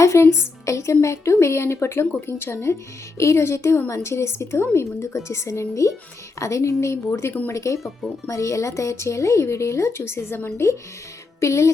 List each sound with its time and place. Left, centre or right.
0.0 s a woman's voice: left
7.5 s speech: left